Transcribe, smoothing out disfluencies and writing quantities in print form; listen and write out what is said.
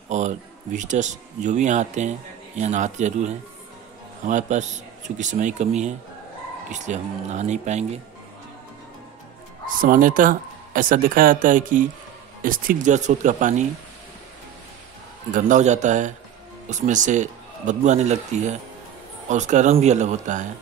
और विजिटर्स जो भी यहाँ आते हैं यहाँ नहाते ज़रूर हैं। हमारे पास चूँकि समय की कमी है इसलिए हम नहा नहीं पाएंगे। सामान्यतः ऐसा देखा जाता है कि स्थिर जल स्रोत का पानी गंदा हो जाता है, उसमें से बदबू आने लगती है और उसका रंग भी अलग होता है।